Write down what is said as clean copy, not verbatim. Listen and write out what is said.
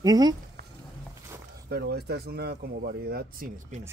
Pero esta es una como variedad sin espinas.